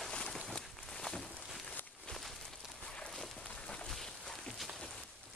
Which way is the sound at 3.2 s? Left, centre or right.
Centre.